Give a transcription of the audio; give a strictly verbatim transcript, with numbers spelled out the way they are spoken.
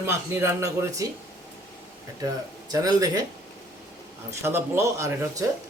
মাখনি রান্না করেছি একটা চ্যানেল দেখে, আর সাদা পোলাও, আর এটা হচ্ছে।